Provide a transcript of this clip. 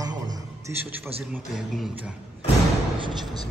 Paula, deixa eu te fazer uma pergunta. Deixa eu te fazer.